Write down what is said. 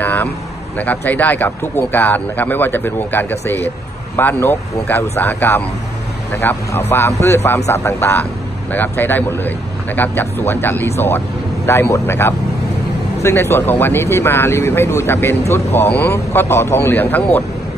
น้ำนะครับใช้ได้กับทุกวงการนะครับไม่ว่าจะเป็นวงการเกษตร บ้านนก วงการอุตสาหกรรม นะครับฟาร์มพืชฟาร์มสัตว์ต่างๆนะครับใช้ได้หมดเลยนะครับจัดสวนจัดรีสอร์ทได้หมดนะครับ ซึ่งในส่วนของวันนี้ที่มารีวิวให้ดูจะเป็นชุดของข้อต่อทองเหลืองทั้งหมด